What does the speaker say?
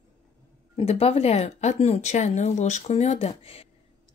Добавляю 1 чайную ложку меда.